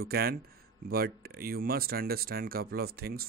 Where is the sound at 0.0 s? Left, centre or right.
Right.